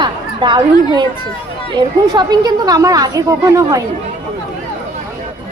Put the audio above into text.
দারুণ হয়েছে। এরকম শপিং কিন্তু আমার আগে কখনো হয়নি।